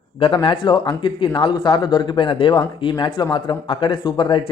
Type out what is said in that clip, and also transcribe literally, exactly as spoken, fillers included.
గత మ్యాచ్లో అంకిత్కి నాలుగు సార్లు దొరికిపోయిన దేవాంక్ ఈ మ్యాచ్లో మాత్రం అక్కడే సూపర్ రైడ్.